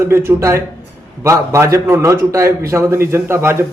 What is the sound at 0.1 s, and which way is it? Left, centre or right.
Speech, right.